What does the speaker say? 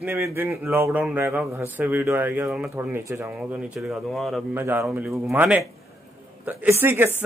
जितने भी दिन लॉकडाउन रहेगा घर से वीडियो आएगी। अगर मैं थोड़ा नीचे जाऊंगा तो नीचे दिखा दूंगा। और अभी मैं जा रहा हूँ मिली को घुमाने, तो इसी के।